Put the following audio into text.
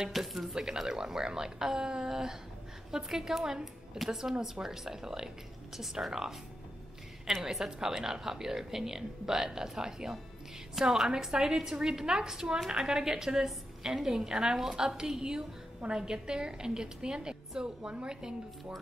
Like, this is like another one where I'm like, let's get going. But this one was worse, I feel like, to start off. Anyways, that's probably not a popular opinion, but that's how I feel. So I'm excited to read the next one. I gotta get to this ending and I will update you when I get there and get to the ending. So one more thing before